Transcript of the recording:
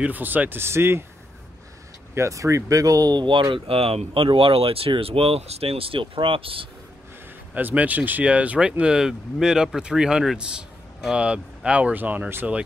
Beautiful sight to see. Got three big old underwater lights here as well. Stainless steel props. As mentioned, she has right in the mid upper 300s hours on her, so like